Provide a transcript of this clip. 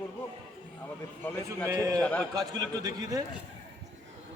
করব আমাদের ফলের গাছের চারা। গাছগুলো একটু দেখিয়ে দে।